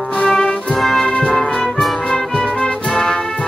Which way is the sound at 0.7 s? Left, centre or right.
Centre.